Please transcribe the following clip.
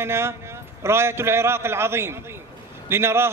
راية العراق العظيم لنراها.